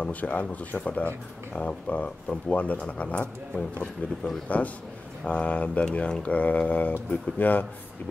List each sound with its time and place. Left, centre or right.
0.0 s speech: left